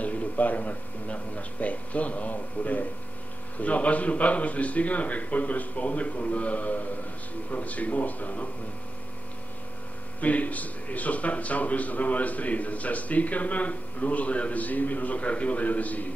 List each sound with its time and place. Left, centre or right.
0.0 s a man's voice: left
10.2 s a man's voice: left